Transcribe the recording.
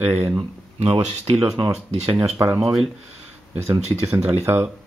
nuevos estilos, nuevos diseños para el móvil desde un sitio centralizado.